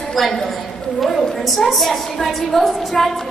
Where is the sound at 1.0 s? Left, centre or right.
Centre.